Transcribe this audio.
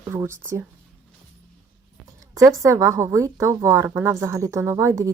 Ручці. Це все ваговий товар. Вона взагалі-то нова. І дивіться,